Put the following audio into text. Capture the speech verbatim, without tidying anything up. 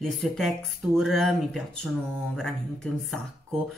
Le sue texture mi piacciono veramente un sacco.